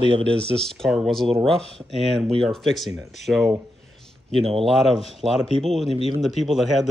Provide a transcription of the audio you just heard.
Of it is this car was a little rough and we are fixing it. So, you know, a lot of people, and even the people that had